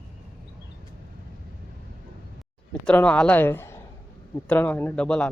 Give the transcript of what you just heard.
मित्रांनो, आला आहे. मित्रांनो, आहे ना, डबल आला.